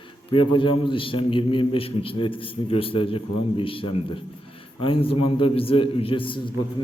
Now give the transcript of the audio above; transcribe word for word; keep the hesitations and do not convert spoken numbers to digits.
Bu yapacağımız işlem yirmi yirmi beş gün içinde etkisini gösterecek olan bir işlemdir. Aynı zamanda bize ücretsiz bakım